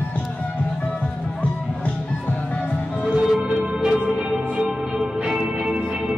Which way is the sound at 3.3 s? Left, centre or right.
Centre.